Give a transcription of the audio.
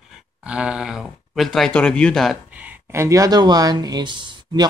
We'll try to review that. And the other one is, hindi.